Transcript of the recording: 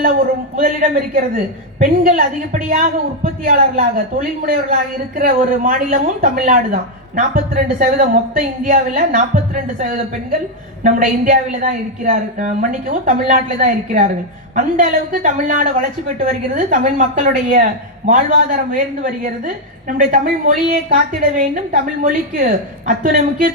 ஒரு முதலிடம் இருக்கிறது. பெண்கள் அதிகப்படியாக உற்பத்தியாளர்களாக, தொழில் முனைவர்களாக இருக்கிற ஒரு மாநிலமும் தமிழ்நாடு தான். 42% மொத்த இந்தியாவில் 42% பெண்கள் நம்முடைய இந்தியாவில தான் இருக்கிறார்கள், மன்னிக்கவும் தமிழ்நாட்டில் தான் இருக்கிறார்கள். அந்த அளவுக்கு தமிழ்நாடு வளர்ச்சி பெற்று வருகிறது. தமிழ் மக்களுடைய வாழ்வாதாரம் உயர்ந்து வருகிறது. நம்முடைய தமிழ் மொழியை காத்திட வேண்டும். தமிழ் மொழிக்கு அத்துணை முக்கிய.